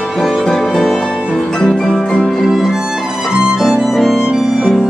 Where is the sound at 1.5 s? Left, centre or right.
Centre.